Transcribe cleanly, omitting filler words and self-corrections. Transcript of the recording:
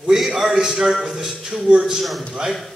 We already start with this two-word sermon, right?